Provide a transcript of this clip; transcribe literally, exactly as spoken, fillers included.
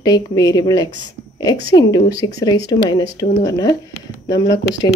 Take variable x x into six raise to minus two എന്ന് പറഞ്ഞാൽ നമ്മൾ ആ ക്വസ്റ്റ്യൻ.